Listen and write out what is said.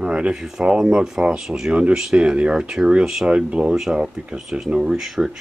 Alright, if you follow Mudfossils, you understand the arterial side blows out because there's no restriction.